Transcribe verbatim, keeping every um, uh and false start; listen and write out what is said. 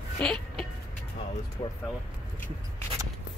Oh, this poor fella.